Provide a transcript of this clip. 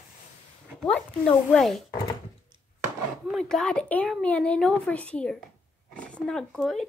What? No way. Oh my god, Airman and Overseer. This is not good.